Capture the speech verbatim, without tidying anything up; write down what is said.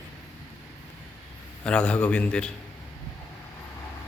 রাধা গোবিন্দের।